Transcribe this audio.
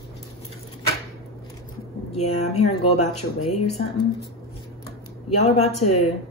Yeah, I'm hearing go about your way or something. Y'all are about to